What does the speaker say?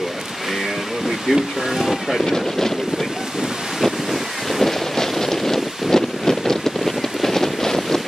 And when we do turn, we'll try to turn quickly.